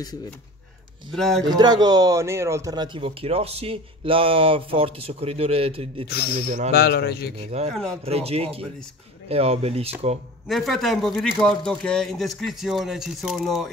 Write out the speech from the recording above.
Si vede. Drago. Il drago nero alternativo occhi rossi, la forte soccorritore tridimensionale. Bello Raigeki. E un altro Raigeki Obelisco. E Obelisco. Nel frattempo vi ricordo che in descrizione ci sono